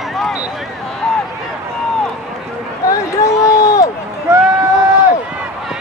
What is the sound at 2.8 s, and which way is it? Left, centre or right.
Run, left.